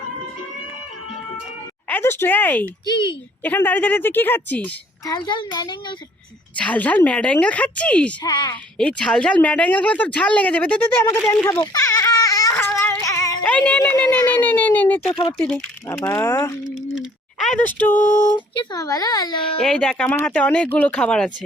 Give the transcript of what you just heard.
এই দুষ্টু, এই। কি? এখানে দাঁড়িয়ে দাঁড়িয়ে তুই কি খাচ্ছিস? ঝাল ঝাল ম্যাডেঙ্গল খাচ্ছি। ঝাল ঝাল ম্যাড অ্যাঙ্গেল খাচ্ছিস? হ্যাঁ। এই ঝাল ঝাল ম্যাড অ্যাঙ্গেল খেলে তোর ঝাল লেগে যাবে। দে দে দে, আমাকে দে, আমি খাবো। এই নে নে নে নে নে নে নে নে নে, তোর খাবার তুই নে। বাবা, এই দুষ্টু। কি তোমার ভালো ভালো। এই দেখ, আমার হাতে অনেকগুলো খাবার আছে।